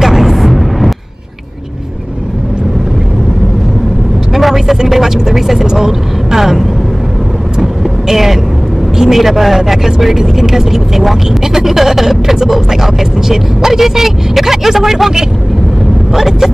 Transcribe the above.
Guys. Remember on Recess, anybody watching the Recess? It was old. And he made up that cuss word because he couldn't cuss, but he would say wonky. And then the principal was like all pissed and shit. What did you say? You can't use the word wonky. Well, it's just